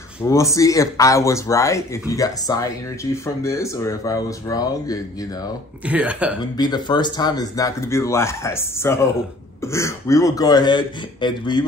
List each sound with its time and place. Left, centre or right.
0.2 s speech: centre
5.9 s speech: centre
6.5 s speech: centre